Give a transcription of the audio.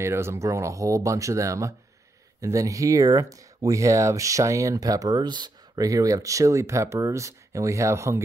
Tomatoes. I'm growing a whole bunch of them. And then here we have Cheyenne peppers. Right here we have chili peppers, and we have